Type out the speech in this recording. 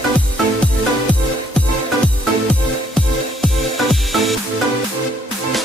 (no speech)